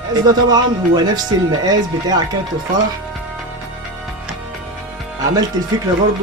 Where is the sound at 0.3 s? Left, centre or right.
Centre.